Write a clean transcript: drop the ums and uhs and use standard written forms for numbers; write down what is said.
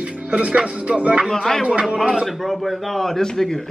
Her disguise has got back in I ain't want to pause it, bro, but no, this nigga.